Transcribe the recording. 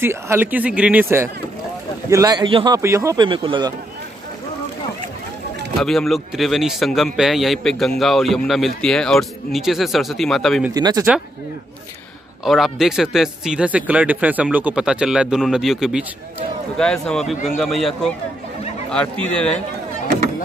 हल्की सी ग्रीनिश है ये, यहाँ पे मेरे को लगा। अभी हम लोग त्रिवेणी संगम पे हैं, यहीं पे गंगा और यमुना मिलती है और नीचे से सरस्वती माता भी मिलती है ना चाचा। और आप देख सकते हैं सीधे से कलर डिफरेंस हम लोग को पता चल रहा है दोनों नदियों के बीच। तो गाइस हम अभी गंगा मैया को आरती दे रहे हैं।